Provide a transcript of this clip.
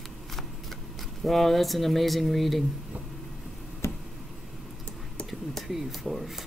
Wow, that's an amazing reading. 1, 2, 3, 4,